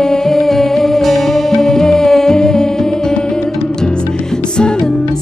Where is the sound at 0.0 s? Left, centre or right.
Centre.